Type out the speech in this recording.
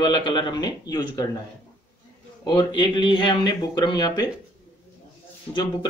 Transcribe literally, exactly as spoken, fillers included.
वाला कलर हमने यूज करना है। और एक ली है हमने बुकरम, यहाँ पे जो बुकरम।